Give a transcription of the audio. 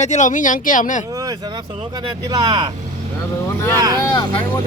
ที่เรามีหยังแก้มเนี่ย เอ้ยสนับสนุนกันแน่ทีล่า สนับสนุนนะไข่มด